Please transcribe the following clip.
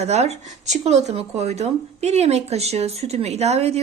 Kadar çikolatamı koydum. Bir yemek kaşığı sütümü ilave ediyorum.